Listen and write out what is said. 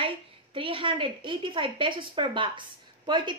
Ay 385 pesos per box, 40